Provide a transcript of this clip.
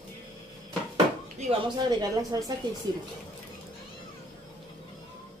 Y vamos a agregar la salsa que hicimos.